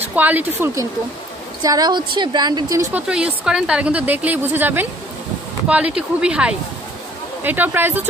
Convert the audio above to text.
কোয়ালিটিফুল কিন্তু। যারা হচ্ছে ব্র্যান্ডেড জিনিসপত্র ইউজ করেন তারা কিন্তু দেখলেই বুঝে যাবেন কোয়ালিটি খুবই হাই। এটার প্রাইসও।